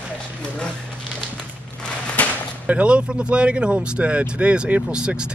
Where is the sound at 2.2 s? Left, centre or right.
Left.